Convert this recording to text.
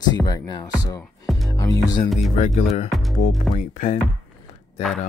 Right now, so I'm using the regular ballpoint pen that